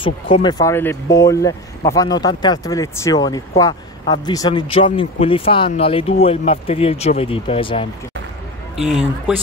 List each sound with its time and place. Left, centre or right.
0.0 s speech: centre
8.8 s speech: centre